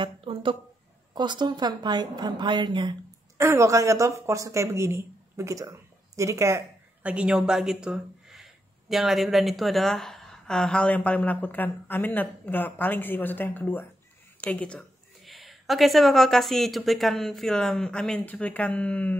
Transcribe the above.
Untuk kostum vampire-nya. Kalau kalian nggak tahu, korset kayak begini, begitu. Jadi kayak lagi nyoba gitu. Dia ngeliat itu dan itu adalah hal yang paling menakutkan. I mean, nggak paling sih, maksudnya yang kedua. Kayak gitu. Oke, saya bakal kasih cuplikan film, I mean cuplikan.